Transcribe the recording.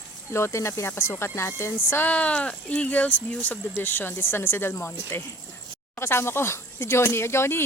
Lote na pinapasukat natin sa Eagles View Subdivision dito sa San Jose del Monte. Kasama ko si Johnny. Johnny!